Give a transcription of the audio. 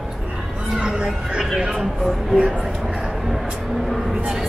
Oh, I like that where it's on both hands like that.